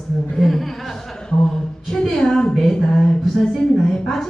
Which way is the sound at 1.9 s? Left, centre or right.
Centre.